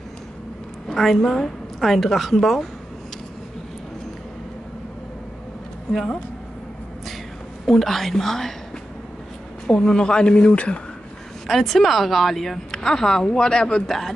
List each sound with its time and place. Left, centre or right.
0.8 s a woman's voice: centre
7.6 s a woman's voice: centre
9.7 s a woman's voice: centre
11.4 s a woman's voice: centre